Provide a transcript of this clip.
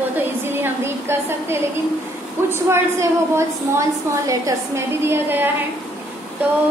वो तो इजीली हम रीड कर सकते हैं, लेकिन कुछ वर्ड्स है वो बहुत small small letters में भी दिया गया है। तो।